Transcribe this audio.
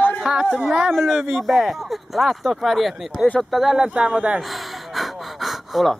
Hát nem lövi be! Láttok már ilyet? És ott az ellentámadás. Olasz.